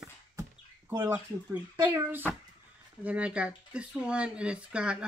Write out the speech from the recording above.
Goldilocks and Three Bears. And then I got this one, and it's got